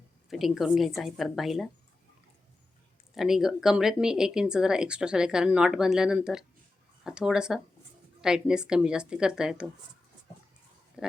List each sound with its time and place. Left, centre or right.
0.3 s speech: centre
3.2 s speech: centre
11.0 s a sound: centre